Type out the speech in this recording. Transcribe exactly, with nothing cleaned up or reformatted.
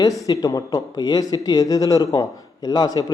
சிட்டு மட்டும். இப்போ ஏ சிட்டு எது இதில் இருக்கும்? எல்லா ஷேப்லையும்.